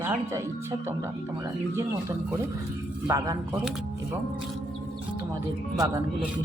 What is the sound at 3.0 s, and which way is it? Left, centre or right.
Speech, centre.